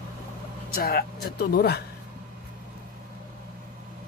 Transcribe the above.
자, 이제 또 놀아.